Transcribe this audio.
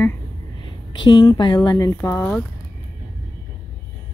King by London Fog.